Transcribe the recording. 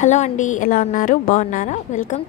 Hello అండి, ఎలా ఉన్నారు? బాగున్నారా? Welcome.